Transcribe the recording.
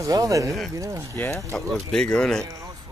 Well then, you know. Yeah. That was big, wasn't it?